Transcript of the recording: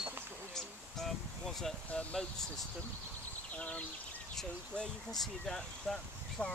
Was a moat system. So where you can see that plant.